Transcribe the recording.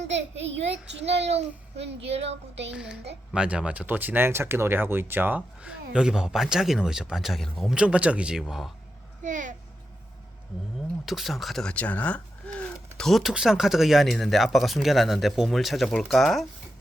근데 왜 진화형은 얘라고 돼 있는데? 맞아 맞아. 또 진화형 찾기 놀이 하고 있죠. 네. 여기 봐봐, 반짝이는 거 있죠. 반짝이는 거 엄청 반짝이지 이거. 네. 오, 특수한 카드 같지 않아? 더 특수한 카드가 이 안에 있는데 아빠가 숨겨놨는데 보물 찾아볼까?